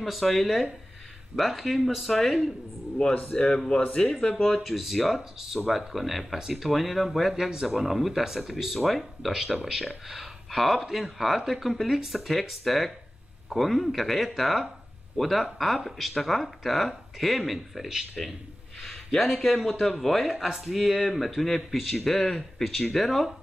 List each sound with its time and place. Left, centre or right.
0.0 s speech: centre
3.3 s speech: centre
4.5 s speech: centre
9.3 s speech: centre
12.2 s speech: centre